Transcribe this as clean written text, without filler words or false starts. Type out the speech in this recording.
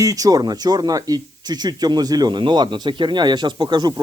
І чорна, чорна і чуть-чуть темно-зелена. Ну ладно, це херня, я зараз покажу.